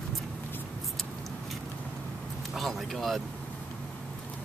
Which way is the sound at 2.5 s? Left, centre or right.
Centre.